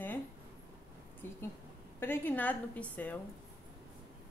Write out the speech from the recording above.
Né? Fica impregnado no pincel.